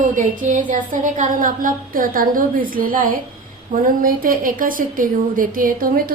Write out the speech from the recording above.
होऊ द्यायची आहे, जास्त नाही, कारण आपला तांदूळ भिजलेला आहे, म्हणून मी इथे एकच शिट्टी घेऊ देते. तुम्ही.